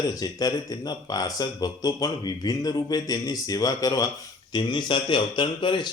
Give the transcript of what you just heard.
છે, ત્યારે તેમના પાર્ષદ ભક્તો પણ વિભિન્ન રૂપે તેમની સેવા કરવા તેમની સાથે અવતરણ કરે છે.